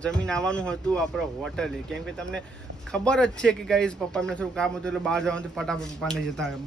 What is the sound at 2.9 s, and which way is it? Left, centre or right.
Speech, centre.